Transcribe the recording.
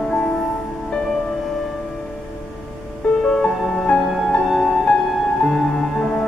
(no speech)